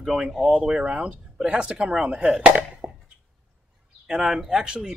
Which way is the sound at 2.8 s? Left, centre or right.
Right.